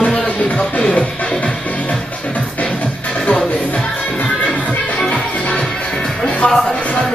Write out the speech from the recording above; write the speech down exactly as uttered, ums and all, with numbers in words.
Nga nag-make up eh. Golden. Ano ka? Ano sa